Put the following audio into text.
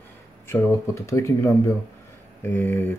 אפשר לראות פה את ה tracking number.